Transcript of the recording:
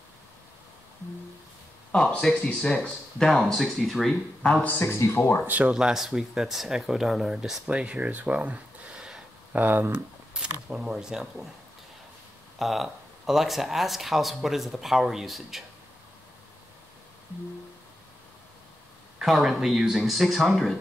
Up 66, down 63, out 64. Showed last week, that's echoed on our display here as well. One more example. Alexa, ask House what is the power usage? Currently using 600.